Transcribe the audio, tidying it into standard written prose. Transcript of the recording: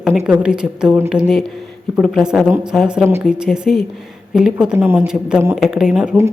అని గౌరీ చెప్తూ ఉంటుంది. ఇప్పుడు ప్రసాదం సహస్రమ్మకు ఇచ్చేసి వెళ్ళిపోతున్నామని చెప్దాము, ఎక్కడైనా రూమ్.